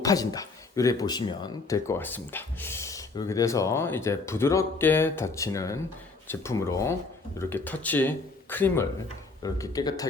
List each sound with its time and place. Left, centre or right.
0.0 s speech: centre